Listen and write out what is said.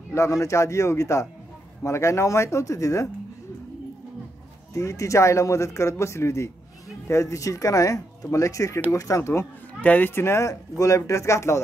लग्नाच्या आधी योगिता, मला काय नाव माहीत नव्हतं तिचं. ती तिच्या आईला मदत करत बसली होती त्या दिवशी का नाही. तुम्हाला एक सिक्रेट गोष्ट सांगतो. त्या दिवशी तिनं गुलाबी ड्रेस घातला होता.